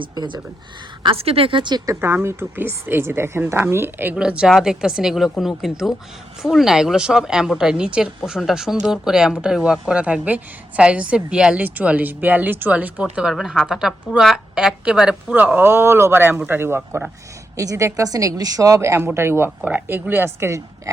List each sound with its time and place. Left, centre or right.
0.1 s speech: right
2.0 s speech: right
4.1 s a woman's voice: centre
11.6 s speech: right
13.3 s a woman's voice: centre
15.5 s speech: right
17.6 s a woman's voice: right
20.9 s a sound: right